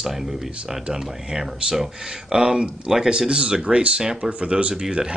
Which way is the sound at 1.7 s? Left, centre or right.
Centre.